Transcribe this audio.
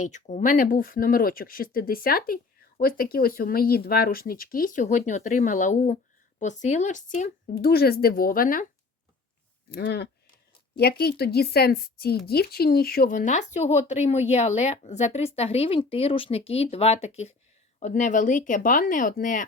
У мене був номерочок 60. Ось такі ось мої два рушнички сьогодні отримала у посилочці. Дуже здивована. Який тоді сенс цій дівчині, що вона з цього отримує, але за 300 гривень ти рушники, два таких, одне велике банне, одне.